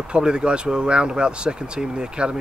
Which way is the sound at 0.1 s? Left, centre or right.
Right.